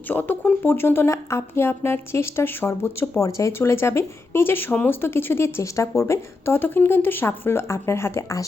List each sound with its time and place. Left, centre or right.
0.1 s a woman's voice: left
6.0 s a woman's voice: left